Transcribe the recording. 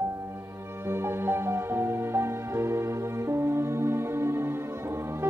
(no speech)